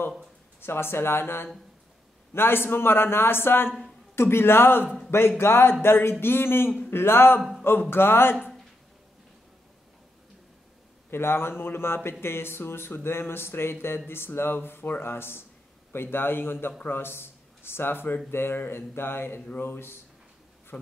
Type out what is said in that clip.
Sa kasalanan? Nais mong maranasan to be loved by God, the redeeming love of God? Kailangan mong lumapit kay Jesus who demonstrated this love for us by dying on the cross, suffered there and died and rose.